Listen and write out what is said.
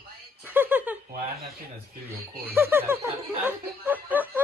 હું આનાથી જ ખીલ્યો ખોડું.